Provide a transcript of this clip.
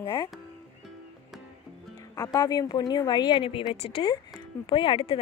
அப்பாவையும் பொண்ணையும் வழி அனுப்பி வச்சுட்டு போய் அடுத்து.